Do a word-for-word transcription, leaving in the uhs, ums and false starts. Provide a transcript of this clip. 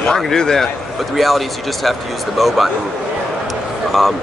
I can do that. But the reality is you just have to use the Mo button. Um,